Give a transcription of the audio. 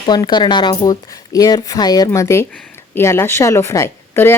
आपण करणार आहोत एअर फ्रायरमध्ये याला शॅलो फ्राय. तर या.